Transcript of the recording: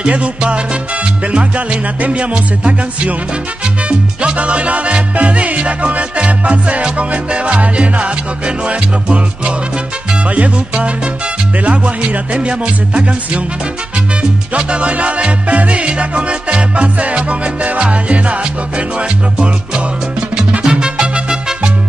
Valledupar, del Magdalena te enviamos esta canción. Yo te doy la despedida con este paseo, con este vallenato que es nuestro folclor. Valledupar, de la Guajira te enviamos esta canción. Yo te doy la despedida con este paseo, con este vallenato que es nuestro folclor.